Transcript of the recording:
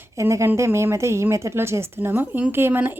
ఎందుకంటే మేమైతే ఈ మెథడ్లో చేస్తున్నాము. ఇంకేమైనా.